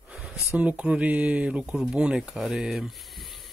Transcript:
Sunt lucruri bune care